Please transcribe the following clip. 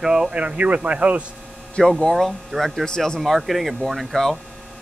Co., and I'm here with my host, Joe Gorrell, Director of Sales and Marketing at Bourne & Co.